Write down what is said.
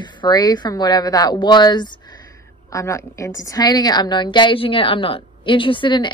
Free from whatever that was. I'm not entertaining it. I'm not engaging it. I'm not interested in